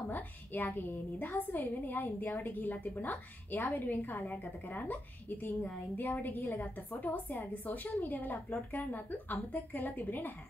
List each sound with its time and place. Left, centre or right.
0.1 s a woman's voice: left